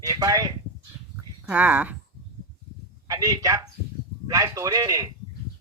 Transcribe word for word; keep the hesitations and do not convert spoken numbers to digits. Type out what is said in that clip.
มีไป ค่ะ อันนี้จับหลายตัวได้นี่